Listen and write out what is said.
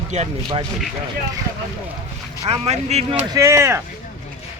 11ની બાજુ આ મંદિરનું છે.